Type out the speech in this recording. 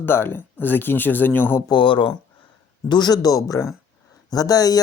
Далі, закінчив за нього Пуаро. Дуже добре. Гадаю, я.